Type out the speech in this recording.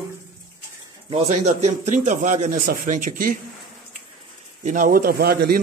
Nós ainda temos 30 vagas nessa frente aqui. E na outra vaga ali.